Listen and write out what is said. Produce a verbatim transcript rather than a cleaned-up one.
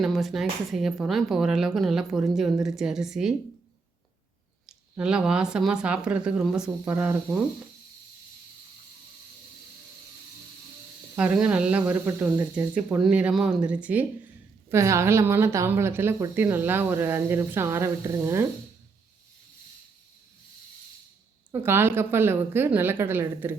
நம்ம ஸ்நாக்ஸு செய்ய போகிறோம். இப்போ ஓரளவுக்கு நல்லா பொரிஞ்சு வந்துருச்சு அரிசி. நல்லா வாசமாக சாப்பிட்றதுக்கு ரொம்ப சூப்பராக இருக்கும். பாருங்கள், நல்லா வறுபட்டு வந்துருச்சு அரிசி, பொன்னிறமாக வந்துருச்சு. இப்போ அகலமான தாம்பழத்தில் கொட்டி நல்லா ஒரு அஞ்சு நிமிஷம் ஆற விட்டுருங்க. கால் கப் அளவுக்கு நிலக்கடலை எடுத்துருக்கேன்.